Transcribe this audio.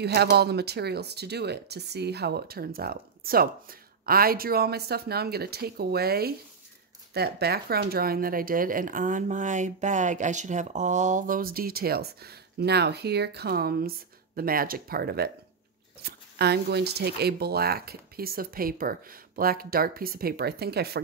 You have all the materials to do it to see how it turns out. So I drew all my stuff. Now I'm going to take away that background drawing that I did, and on my bag I should have all those details. Now here comes the magic part of it. I'm going to take a black piece of paper, black dark piece of paper. I think I forgot.